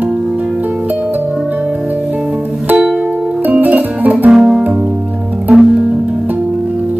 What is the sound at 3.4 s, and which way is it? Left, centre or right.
Music, right.